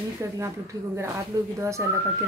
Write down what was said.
उम्मीद करती हूँ आप लोग ठीक होंगे। आप लोगों की दुआ से अल्लाह पाक के।